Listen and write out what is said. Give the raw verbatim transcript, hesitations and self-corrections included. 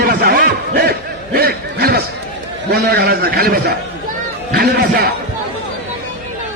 बसा हो, ए, ए, खाली बस. गोंधळ घालायचा नाही, खाली बसा, खाली बसा.